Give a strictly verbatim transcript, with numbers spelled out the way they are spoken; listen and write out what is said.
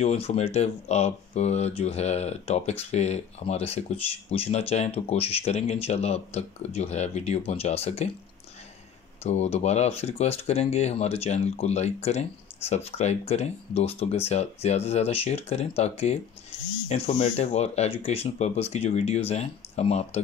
जो इन्फॉर्मेटिव आप जो है टॉपिक्स पे हमारे से कुछ पूछना चाहें तो कोशिश करेंगे इंशाल्लाह आप तक जो है वीडियो पहुंचा सकें। तो दोबारा आपसे रिक्वेस्ट करेंगे, हमारे चैनल को लाइक करें, सब्सक्राइब करें, दोस्तों के साथ ज़्यादा से ज़्यादा शेयर करें ताकि इन्फॉर्मेटिव और एजुकेशनल पर्पज़ की जो वीडियोज़ हैं हम आप तक।